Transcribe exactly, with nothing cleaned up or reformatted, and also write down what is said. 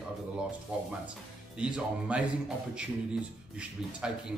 Over the last twelve months. These are amazing opportunities you should be taking.